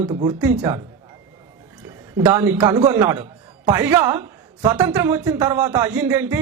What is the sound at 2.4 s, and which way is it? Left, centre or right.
A man's voice, centre.